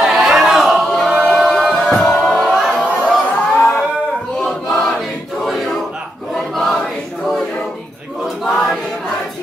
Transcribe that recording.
Good morning to you. Good morning to you. Good morning.